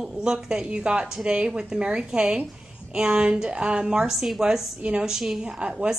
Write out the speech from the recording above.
Look that you got today with the Mary Kay. And Marcy was, you know, she was